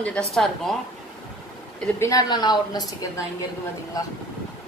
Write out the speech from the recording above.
கொஞ்சம் டஸ்ட்டாக இருக்கும். இது பின்னாடிலாம் நான் ஒட்டின ஸ்டிக்கர் தான், இங்கே இருக்குது பார்த்தீங்களா.